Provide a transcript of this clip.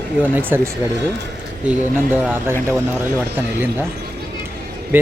ಇವಾಗ night service ಗಾಡಿ ಇದು. ಈಗ ಇನ್ನೊಂದು ಅರ್ಧ ಗಂಟೆ, 1 ಅವರಲ್ಲಿ ಹೊಡ್ತಾನೆ ಇಲ್ಲಿಂದ.